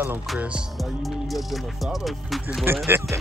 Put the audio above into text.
Tell him, Chris. Now you mean you got the asadas cooking, boy.